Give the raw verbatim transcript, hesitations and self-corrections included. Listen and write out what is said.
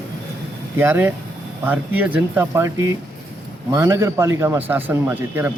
ત્યારે ભારતીય જનતા પાર્ટી મહાનગરપાલિકામાં શાસનમાં છે ત્યારે.